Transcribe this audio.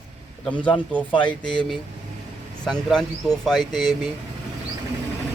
రంజాన్ తోఫా అయితే ఏమి, సంక్రాంతి తోఫా అయితే ఏమి.